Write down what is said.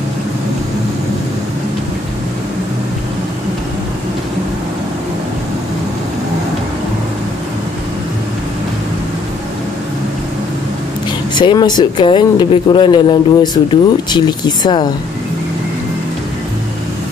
Saya masukkan lebih kurang dalam 2 sudu cili kisar.